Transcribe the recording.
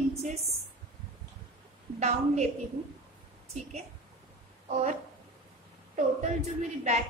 Inches down लेती हूँ, ठीक है। और टोटल जो मेरी बैक